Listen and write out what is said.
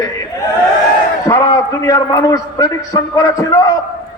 সারা দুনিয়ার মানুষ প্রেডিকশন করেছিল।